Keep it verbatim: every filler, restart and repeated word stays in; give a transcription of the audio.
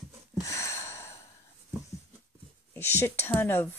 A shit ton of